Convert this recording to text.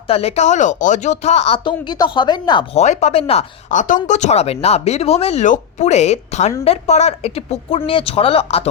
তা লেখা হলো, অযথা আতঙ্কিত হবেন না, ভয় পাবেন না, আতঙ্ক ছড়াবেন না। বীরভূমের লোকপুরে থান্ডারপাড়ার একটি পুকুর নিয়ে ছড়ালো আতঙ্ক।